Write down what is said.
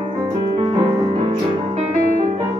(no speech)